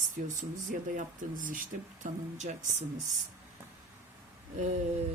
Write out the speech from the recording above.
İstiyorsunuz ya da yaptığınız işte tanınacaksınız.